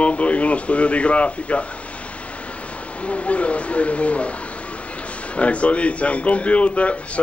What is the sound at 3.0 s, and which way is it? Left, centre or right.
Speech, left.